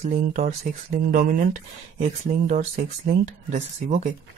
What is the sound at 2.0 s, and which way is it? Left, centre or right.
Speech, right.